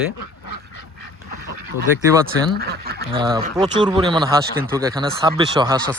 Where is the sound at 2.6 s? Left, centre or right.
Right.